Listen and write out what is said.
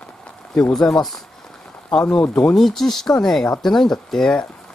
でございます。土日しかね、やってないんだって。